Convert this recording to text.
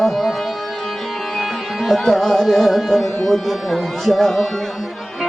અત્યારે તને ગોદી મોક્ષ.